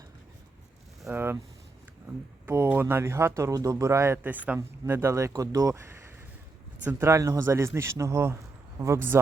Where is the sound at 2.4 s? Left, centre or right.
Right.